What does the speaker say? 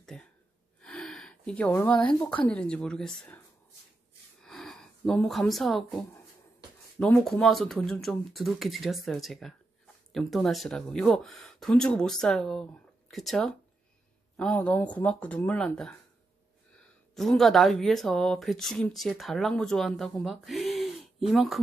때. 이게 얼마나 행복한 일인지 모르겠어요. 너무 감사하고 너무 고마워서 돈 좀 두둑히 드렸어요, 제가. 용돈 하시라고. 이거 돈 주고 못 사요. 그쵸? 아, 너무 고맙고 눈물 난다. 누군가 날 위해서 배추김치에 달랑무 좋아한다고 막 이만큼.